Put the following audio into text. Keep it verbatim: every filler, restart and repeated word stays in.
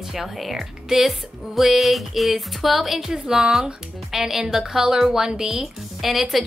Your hair. This wig is twelve inches long and in the color one B, and it's a